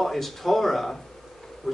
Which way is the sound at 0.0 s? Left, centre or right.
Centre.